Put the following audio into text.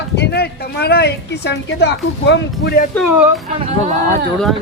એ નહીં, તમારા એકી સંકેત તો આખું ગોમ ઊભું રહેતું પણ વાવાઝોડું.